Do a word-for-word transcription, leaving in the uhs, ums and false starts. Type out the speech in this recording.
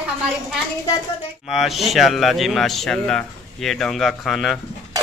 हमारी बहन इधर तो देख। माशाल्लाह जी माशाल्लाह, ये डोंगा खाना।